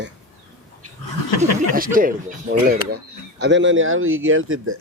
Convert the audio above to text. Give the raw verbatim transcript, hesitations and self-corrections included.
ಅಷ್ಟೇ ಹುಡುಗ, ಒಳ್ಳೆ ಹುಡುಗ. ಅದೇ ನಾನು ಯಾರು ಈಗ ಹೇಳ್ತಿದ್ದೆ.